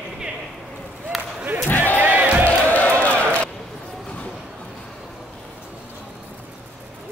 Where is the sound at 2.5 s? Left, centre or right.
Left.